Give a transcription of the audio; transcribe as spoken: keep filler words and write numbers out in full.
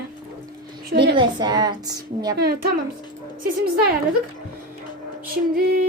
Şöyle. Bir vs evet. Yap. Evet, tamam. Sesimizi de ayarladık. Şimdi.